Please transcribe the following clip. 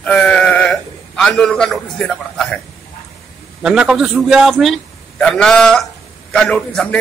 आंदोलन का नोटिस देना पड़ता है। धरना कब से शुरू किया आपने? धरना का नोटिस हमने।